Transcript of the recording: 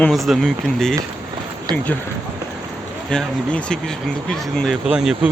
Da mümkün değil. Çünkü yani 1800-1900 yılında yapılan yapı.